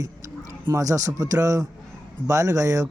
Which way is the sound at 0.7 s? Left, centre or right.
Right.